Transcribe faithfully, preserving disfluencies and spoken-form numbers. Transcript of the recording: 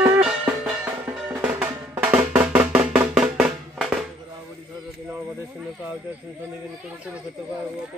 Godavari Saraswati Narmade Sindhu Kaveri.